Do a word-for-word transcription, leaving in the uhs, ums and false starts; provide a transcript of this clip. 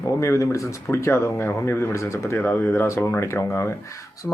Homeopathy medicines பிடிக்காதவங்க, homeopathy மெடிசன்ஸை பற்றி ஏதாவது எதிராக சொல்லணும்னு நினைக்கிறவங்க. சும்மா.